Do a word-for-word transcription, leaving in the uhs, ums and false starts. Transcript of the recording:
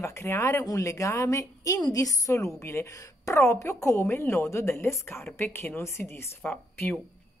Creare un legame indissolubile, proprio come il nodo delle scarpe che non si disfa più.